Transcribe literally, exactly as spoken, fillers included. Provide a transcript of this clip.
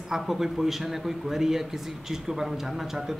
आपका कोई पोजीशन है, कोई क्वेरी है, किसी चीज़ के बारे में जानना चाहते हो।